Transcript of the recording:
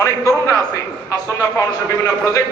অনেক তরুণরা আছে, আস-সুন্নাহ ফাউন্ডেশন বিভিন্ন প্রজেক্ট।